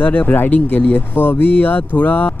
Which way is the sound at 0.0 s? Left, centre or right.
Left.